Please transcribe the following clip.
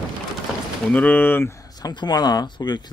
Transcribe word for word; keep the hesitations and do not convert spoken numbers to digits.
오늘은 상품 하나 소개.